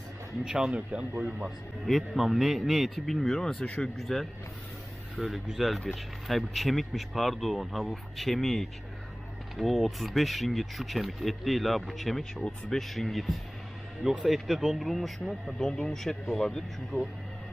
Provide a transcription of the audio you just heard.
İmkanı yok yani, doyurmaz. Et mi ama ne eti bilmiyorum ama mesela şöyle güzel. Şöyle güzel bir. Hay bu kemikmiş, pardon. Ha bu kemik. O 35 ringgit şu kemik. Et değil ha bu kemik. 35 ringgit. Yoksa et de dondurulmuş mu? Ha, dondurulmuş et de olabilir. Çünkü o.